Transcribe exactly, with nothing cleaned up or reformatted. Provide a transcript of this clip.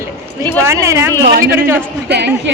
మీరు బాగున్నారా? మిమ్మల్ని కూడా చూస్తాం. Thank you.